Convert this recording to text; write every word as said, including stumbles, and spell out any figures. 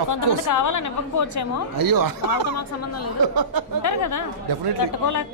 కొంతమంది కావాలని ఇవ్వకపోవచ్చేమో. అయ్యో. వాళ్ళతో మాకు సంబంధం లేదు, ఉంటారు కదా. Definitely. తట్టుకోలేక.